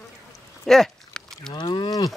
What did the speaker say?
ए।